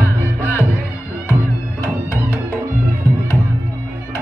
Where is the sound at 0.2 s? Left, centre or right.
Left.